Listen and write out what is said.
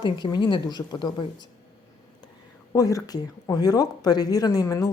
Мені не дуже подобаються. Огірки. Огірок перевірений минулого.